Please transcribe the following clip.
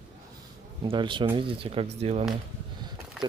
Дальше, вон, видите, как сделано.